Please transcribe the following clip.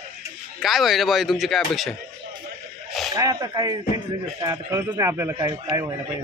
काय व्हायला पाहिजे, तुमची काय अपेक्षा आहे? काय आता काय त्यांच्या काय आता कळतच नाही आपल्याला काय काय व्हायला पाहिजे.